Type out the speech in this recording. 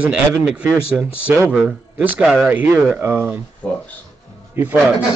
An Evan McPherson, silver. This guy right here, Fucks. He fucks.